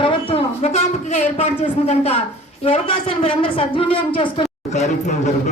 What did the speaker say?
ప్రభుత్వం ముఖాముఖిగా ఏర్పాటు చేసింది కనుక ఈ అవకాశాన్ని మీరందరూ సద్వినియోగం చేసుకుని కార్యక్రమం.